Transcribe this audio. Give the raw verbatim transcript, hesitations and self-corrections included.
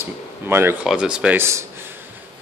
Minor closet space.